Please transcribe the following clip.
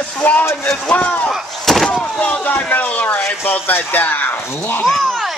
Swan as well. Clothesline middle of the ring, both men down. Love it.